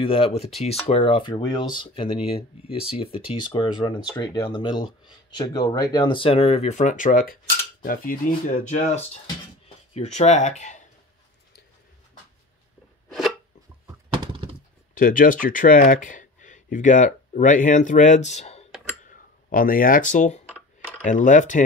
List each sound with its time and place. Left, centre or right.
0.0 s speech: left
14.1 s a sound: right
15.0 s speech: left